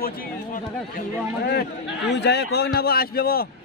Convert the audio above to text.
তুই যাই কক না আসবে।